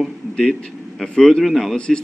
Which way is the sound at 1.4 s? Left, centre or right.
Centre.